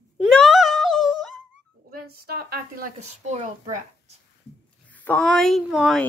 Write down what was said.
No! Well, then stop acting like a spoiled brat. Fine, fine.